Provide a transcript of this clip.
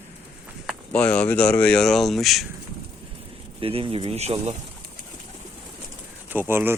Bayağı bir darbe yara almış. Dediğim gibi inşallah toparlar.